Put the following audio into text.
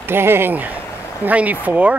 Dang, 94?